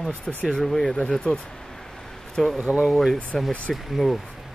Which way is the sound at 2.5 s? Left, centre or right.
Right.